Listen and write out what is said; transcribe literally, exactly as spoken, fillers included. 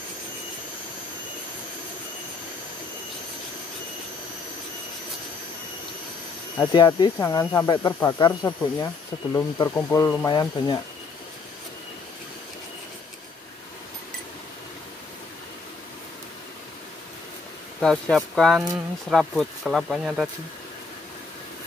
Hati-hati jangan sampai terbakar serbuknya sebelum terkumpul lumayan banyak. Kita siapkan serabut kelapanya tadi.